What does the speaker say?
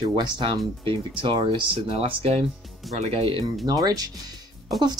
West Ham being victorious in their last game, relegating Norwich. I've gone for